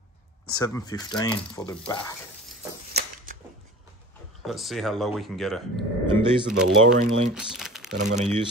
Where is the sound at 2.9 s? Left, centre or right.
Right.